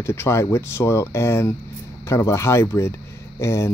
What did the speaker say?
To try it with soil and kind of a hybrid, and